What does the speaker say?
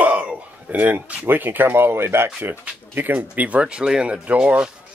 Whoa! And then we can come all the way back to it. You can be virtually in the door.